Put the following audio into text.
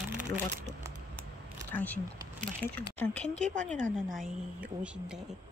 요것도 장신구 한번 해주고. 일단 캔디번이라는 아이 옷인데.